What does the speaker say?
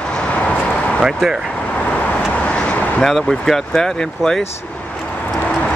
Right there. Now that we've got that in place,